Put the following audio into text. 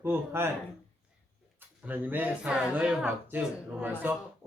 부활. 하나님의 사랑을 확증. 로마서.